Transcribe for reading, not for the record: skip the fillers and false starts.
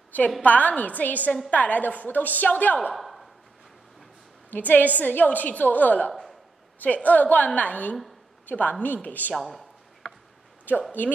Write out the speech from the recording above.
所以把你这一生带来的福都消掉了。你这一世又去作恶了，所以恶贯满盈，就把命给消了，就一命。